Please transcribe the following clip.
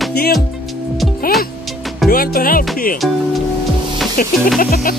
Him? Huh? You want to help him?